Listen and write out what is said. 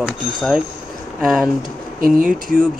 T5, and in YouTube.